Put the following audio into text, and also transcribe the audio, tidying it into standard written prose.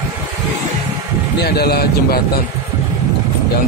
Ini adalah jembatan yang